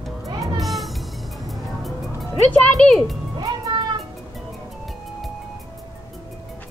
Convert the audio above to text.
Richard!